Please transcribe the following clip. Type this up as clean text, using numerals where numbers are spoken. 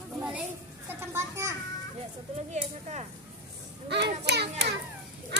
Kembali ke tempatnya. Ya, satu lagi ya, Saka. Saka.